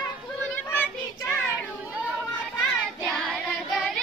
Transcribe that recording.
फूलपति चढ़ू माता। त्यार।